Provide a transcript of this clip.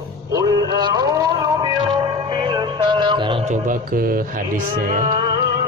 Sekarang coba ke hadisnya ya.